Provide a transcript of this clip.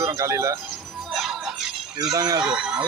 காலையில். இதுதாங்க அது.